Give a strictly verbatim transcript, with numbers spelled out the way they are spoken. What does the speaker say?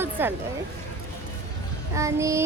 चाललोय आणि.